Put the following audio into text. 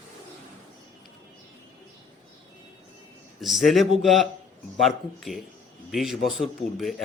জেলেবুগা বারকুককে 20 বছর পূর্বে।